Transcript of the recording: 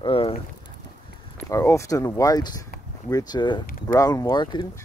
are often white with brown markings.